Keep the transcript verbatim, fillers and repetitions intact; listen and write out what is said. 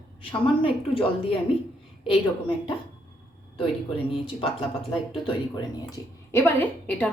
সামান্য একটু জল দিয়ে আমি এই রকম একটা তৈরি করে নিয়েছি, পাতলা পাতলা একটু তৈরি করে নিয়েছি। এবারে এটা।